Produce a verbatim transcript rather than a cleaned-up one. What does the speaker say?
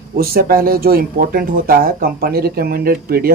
उससे पहले जो इम्पोर्टेंट होता है company recommended P D F.